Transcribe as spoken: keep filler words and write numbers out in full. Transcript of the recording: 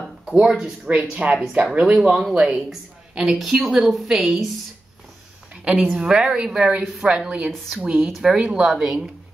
Gorgeous gray tab. He's got really long legs and a cute little face. And he's very, very friendly and sweet, very loving.